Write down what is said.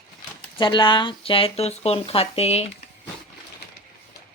चला, चाय तोस कोण खाते?